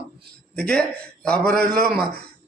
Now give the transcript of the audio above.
అందుకే రాబోయే రోజుల్లో.